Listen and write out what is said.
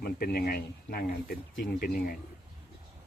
มันเป็นยังไง หน้างานเป็นจริงเป็นยังไง